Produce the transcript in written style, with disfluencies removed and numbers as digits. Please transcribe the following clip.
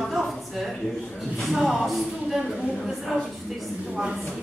Wykładowcy i co student mógłby zrobić w tej sytuacji?